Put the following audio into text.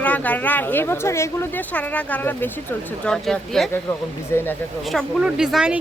গারারা এই বছর এগুলো দিয়ে সারারা গারারা বেশি চলছে জর্জেট দিয়ে। এক এক রকম ডিজাইন, এক এক রকম সবগুলো ডিজাইনই।